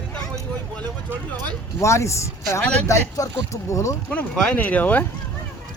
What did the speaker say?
ওয়ারিস। তাই আমাদের দায়িত্ব আর কর্তব্য হলো কোনো ভয় নেই রে বাবা।